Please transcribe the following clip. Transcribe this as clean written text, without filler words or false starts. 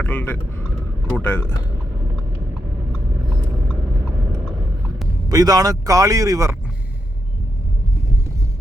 റൂട്ടായത്. അപ്പോൾ ഇതാണ് കാളി റിവർ.